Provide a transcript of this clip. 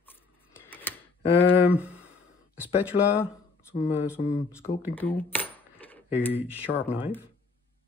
A spatula, some sculpting tool, a sharp knife.